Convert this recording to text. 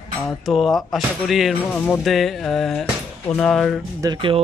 তো আশা করি এর মধ্যে ওনাদেরকেও।